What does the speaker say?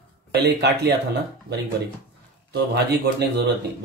पहले ही काट लिया था ना बारीक बारीक, तो भाजी घोटने की जरूरत नहीं।